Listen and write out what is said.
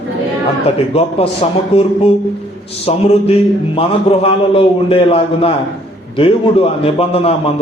అంతటి గొప్ప సమకూర్పు, సమృద్ధి మన గృహాలలో ఉండేలాగున దేవుడు ఆ నిబంధన.